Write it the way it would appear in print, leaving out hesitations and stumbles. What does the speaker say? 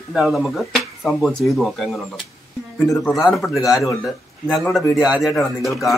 എന്താണ് നമുക്ക് സംഭവം ചെയ്തു നോക്കാം എങ്ങനെയുണ്ടെന്ന്. പിന്നെ ഒരു പ്രധാനപ്പെട്ട ഒരു കാര്യമുണ്ട്, ഞങ്ങളുടെ വീഡിയോ ആദ്യമായിട്ടാണ് നിങ്ങൾ കാണുന്നത്.